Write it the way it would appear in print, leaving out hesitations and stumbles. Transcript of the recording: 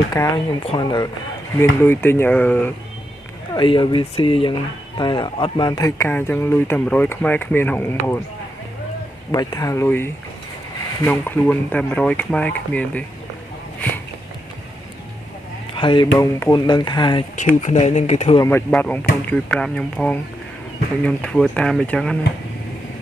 ការខ្ញុំគ្រាន់តែមានលុយទិញអីឲ្យវាស៊ីអញ្ចឹងតែអត់បានធ្វើការអញ្ចឹងលុយតែ100ខ្មែរគ្មានហងបងប្អូនបាច់ថាលុយក្នុងខ្លួនតែ100ខ្មែរគ្មានទេហើយបងប្អូនដឹងថាឈឺភ្នែកហ្នឹងគេធ្វើឲ្យម៉េចបាត់បងប្អូនជួយប្រាប់ខ្ញុំផងខ្ញុំធ្វើតាមអញ្ចឹងណា។